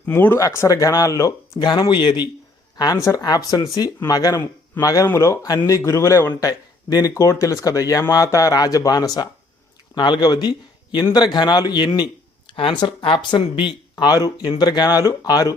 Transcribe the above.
3 అక్షర గణాల్లో ఘనము ఏది? Answer option C మగనము. మగనములో అన్ని గురువులే ఉంటాయి. దీని కోడ్ తెలుసు కదా, యమాత రాజబానస. నాలుగవది, ఇంద్రఘనాలు ఎన్ని? Answer option B 6. ఇంద్రగణాలు 6.